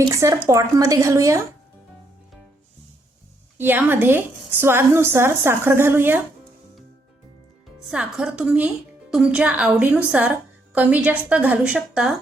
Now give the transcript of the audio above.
Mixer पॉटमध्ये घालूया. यामध्ये स्वादनुसार साखर घालूया. साखर तुम्ही तुमच्या आवडीनुसार कमी जास्त घालू शकता.